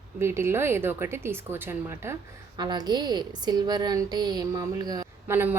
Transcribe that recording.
వీటిల్లో ఏదో ఒకటి తీసుకోవచ్చు అనమాట. అలాగే సిల్వర్ అంటే మామూలుగా మనం.